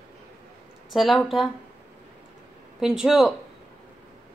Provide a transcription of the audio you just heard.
चला उठा. पिंचू.